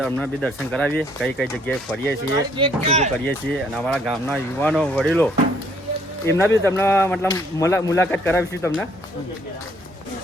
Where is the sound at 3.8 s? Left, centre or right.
Centre.